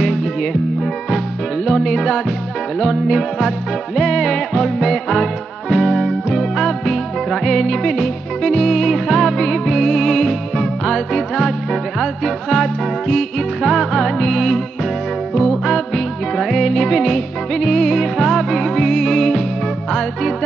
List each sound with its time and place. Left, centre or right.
0.0 s music: centre
1.7 s music: centre
13.6 s music: centre
16.3 s music: centre
17.0 s music: centre